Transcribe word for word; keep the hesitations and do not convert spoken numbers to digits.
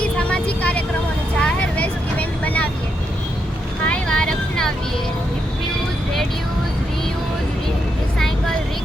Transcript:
સામાજિક કાર્યક્રમોને જાહેર waste event બનાવીએ. Five R અપનાવીએ: Refuse, reduce, reuse, recycle.